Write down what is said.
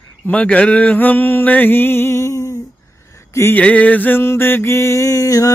मगर हम नहीं कि ये जिंदगी।